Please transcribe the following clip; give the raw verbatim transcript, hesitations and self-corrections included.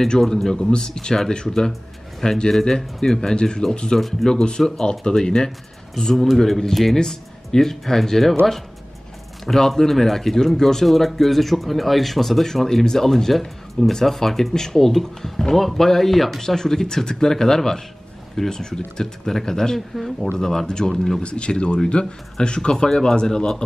Jordan logomuz içeride, şurada pencerede, değil mi? Pencere şurada otuz dört logosu, altta da yine zoom'unu görebileceğiniz bir pencere var. Rahatlığını merak ediyorum. Görsel olarak gözde çok hani ayrışmasa da şu an elimize alınca bunu mesela fark etmiş olduk. Ama bayağı iyi yapmışlar. Şuradaki tırtıklara kadar var. Görüyorsun şuradaki tırtıklara kadar. Hı hı. Orada da vardı. Jordan logosu içeri doğruydu. Hani şu kafayla bazen al-